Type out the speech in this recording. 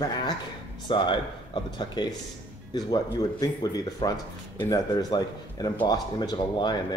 Back side of the Tuckcase is what you would think would be the front, in that there's like an embossed image of a lion there.